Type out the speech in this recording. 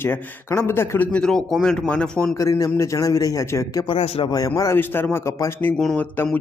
છે. ઘણા બધા ખેડૂત મિત્રો કોમેન્ટમાં અને ફોન કરીને અમને જણાવી રહ્યા છે કે પરાશરાભાઈ, અમારા વિસ્તારમાં કપાસની ગુણવત્તા